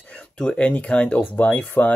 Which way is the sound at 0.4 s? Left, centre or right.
Centre.